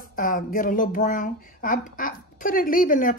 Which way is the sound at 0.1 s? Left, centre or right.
Left.